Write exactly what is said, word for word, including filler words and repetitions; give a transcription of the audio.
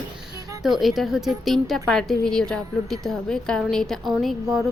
তো এটা হচ্ছে তিনটা পার্টে ভিডিওটা আপলোড দিতে হবে, কারণ এটা অনেক বড়।